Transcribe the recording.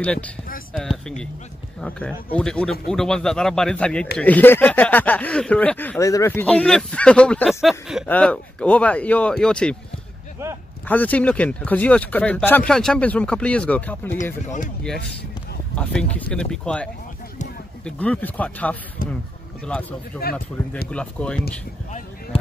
Sylhet thingy. Okay. All the ones that are inside. Yeah. Are they the refugees? Homeless. Homeless. What about your team? How's the team looking? Because you are champions from a couple of years ago. A couple of years ago, yes. I think it's going to be quite. The group is quite tough. With the likes of Jagannathpur in there, Golapganj.